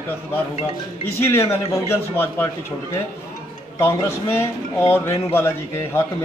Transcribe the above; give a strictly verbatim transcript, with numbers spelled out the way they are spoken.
का सुधार होगा। इसीलिए मैंने बहुजन समाज पार्टी छोड़ के कांग्रेस में और रेणु बाला जी के हक में।